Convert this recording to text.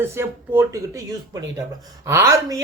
போட்டுக்கிட்டு யூஸ் பண்ணிக்கிட்டாப்ல. ஆர்மியை.